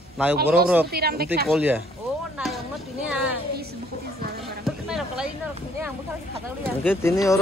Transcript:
Nayok borok rok tei kol ya. O nayok no tini ang. Bwkhnai rok kwlai norok tini ang bwkhak khajak liya. Hwnkhe tini oro.